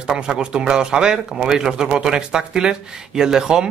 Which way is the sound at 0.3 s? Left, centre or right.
Right.